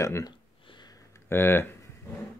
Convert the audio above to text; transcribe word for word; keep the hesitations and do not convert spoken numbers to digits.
Uh,